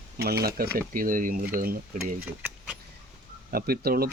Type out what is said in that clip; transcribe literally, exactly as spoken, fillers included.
മണ്ണൊക്കെ സെറ്റ് ചെയ്ത് കഴിയുമ്പോൾ ഇതൊന്ന് റെഡിയായിക്കോളും. അപ്പോൾ ഇത്രയുള്ളൂ.